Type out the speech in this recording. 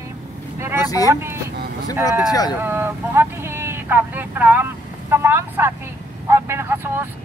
मेरे बहुत ही काबिल एहतराम तमाम साथी और बिलखसूस।